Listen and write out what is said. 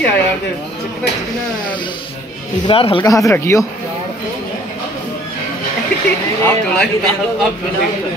इकरार हल्का हाथ रखियो। आप।